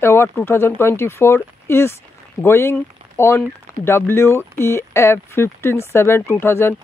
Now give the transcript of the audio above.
Award 2024 is going on WEF 15/7 2000।